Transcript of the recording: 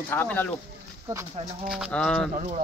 Tham peb lo lus.